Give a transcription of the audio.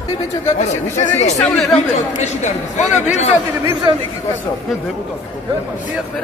ბიჭო გადაშედი შენ ისწავლე რამე. ტყეში დარბის. ხო და მიბზანდი იქ. კაცო, თქვენ დეპუტატი ხო? დიახ.